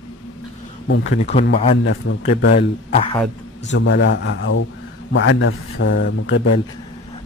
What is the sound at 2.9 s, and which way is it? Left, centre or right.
Speech, centre.